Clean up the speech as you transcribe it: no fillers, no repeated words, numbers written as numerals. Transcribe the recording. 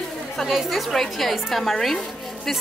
So guys, this right here is tamarind. This